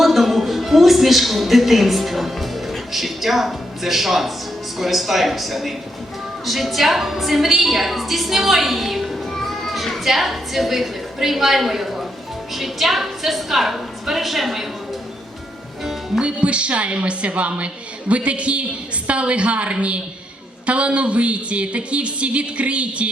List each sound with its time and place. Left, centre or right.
0.0 s a sound: centre
4.8 s a woman's voice: centre
9.4 s a woman's voice: centre
15.8 s music: centre
16.2 s a woman's voice: right